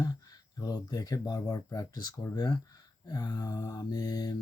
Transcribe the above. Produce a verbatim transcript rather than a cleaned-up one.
এগুলো দেখে বারবার প্র্যাকটিস করবে। আমি।